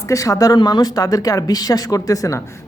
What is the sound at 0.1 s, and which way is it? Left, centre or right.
Speech, left.